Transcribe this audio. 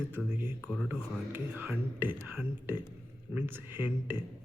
ತುದಿಗೆ ಕೊರಡು ಹಾಕಿ ಹಂಟೆ, ಹಂಟೆ ಮೀನ್ಸ್ ಹೆಂಟೆ.